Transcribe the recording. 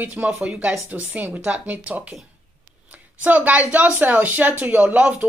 Bit more for you guys to sing without me talking. So guys, just share to your loved